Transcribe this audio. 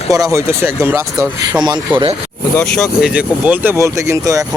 করা হইতেছে একদম রাস্তার সমান করে। দর্শক, এই যে বলতে বলতে কিন্তু এখন।